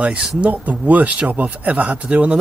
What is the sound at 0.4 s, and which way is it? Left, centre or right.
Speech, right.